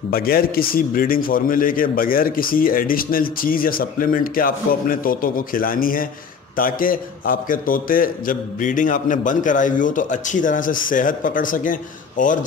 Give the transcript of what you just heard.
बगैर किसी ब्रीडिंग फार्मूले के, बगैर किसी एडिशनल चीज़ या सप्लीमेंट के आपको अपने तोतों को खिलानी है, ताकि आपके तोते जब ब्रीडिंग आपने बंद कराई हुई हो तो अच्छी तरह से सेहत पकड़ सकें और।